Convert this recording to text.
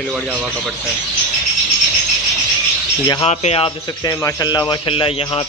जावा का पट्टा है। यहाँ पे आप देख सकते हैं माशाल्लाह माशाल्लाह यहाँ।